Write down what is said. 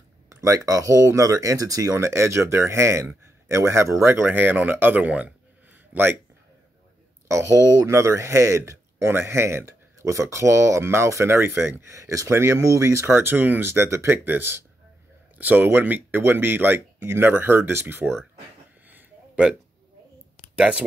Like a whole nother entity on the edge of their hand, and would have a regular hand on the other one. Like a whole nother head on a hand with a claw, a mouth, and everything. There's plenty of movies, cartoons that depict this. So it wouldn't be like you never heard this before. But that's